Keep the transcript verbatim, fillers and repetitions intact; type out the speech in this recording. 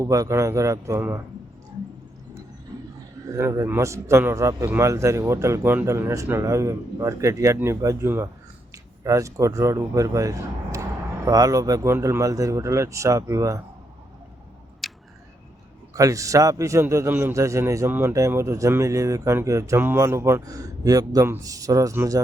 ઊભા ઘણા ગ્રાહક તો આમાં છે ને ભાઈ, મસ્તનો traffic. Maldhari hotel, Gondal national highway, market યાર્ડની બાજુમાં, રાજકોટ રોડ ઉપર ભાઈ. તો હાલો ભાઈ, ગોંડલ માલધારી હોટલ જ ચા પીવા. ખાલી ચા પીશો ને તો તમને એમ થશે નહીં, જમવાનો ટાઈમ હોય તો જમી લેવી, કારણ કે જમવાનું પણ એકદમ સરસ મજા.